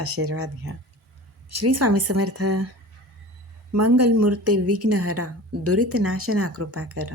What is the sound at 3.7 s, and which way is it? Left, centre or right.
A woman's voice, right.